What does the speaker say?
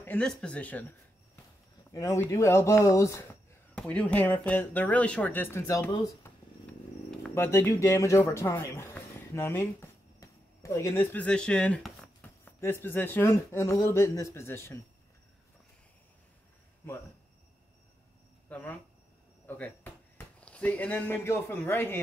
In this position. You know, we do elbows, we do hammer fist. They're really short distance elbows, but they do damage over time. You know what I mean? Like in this position, this position, and a little bit in this position. What? Is that wrong? Okay. See, and then we go from the right hand.